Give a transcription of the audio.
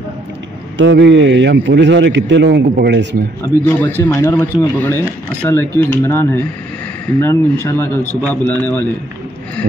तो अभी यहाँ पुलिस वाले कितने लोगों को पकड़े इसमें? अभी दो बच्चे, माइनर बच्चों को पकड़े। असल एक्यूज इमरान है। इमरान को इंशाल्लाह कल सुबह बुलाने वाले हैं।